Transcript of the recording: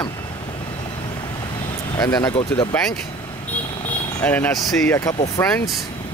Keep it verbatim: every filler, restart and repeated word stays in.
And then I go to the bank, and then I see a couple friends.